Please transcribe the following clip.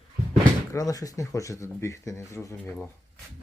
Крана щось не хоче тут бігти, не зрозуміло.